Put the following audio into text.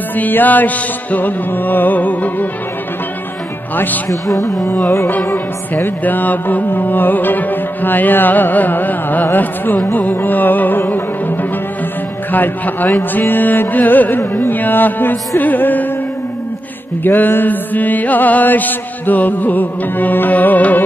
Yaş dolu. Aşk bu mu, sevda bu mu, hayat bu mu? Kalp acı, dünya hüzün, göz yaş dolu.